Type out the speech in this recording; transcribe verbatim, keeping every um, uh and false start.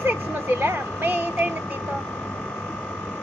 Text mo sila. May internet dito.